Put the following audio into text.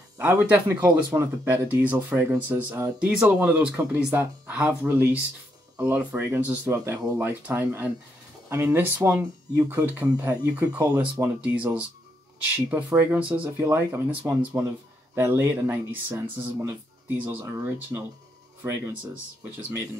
I would definitely call this one of the better Diesel fragrances. Diesel are one of those companies that have released a lot of fragrances throughout their whole lifetime, and I mean, this one, you could call this one of Diesel's cheaper fragrances, if you like. I mean, this one's one of their later 90 cents. This is one of Diesel's original fragrances, which is made in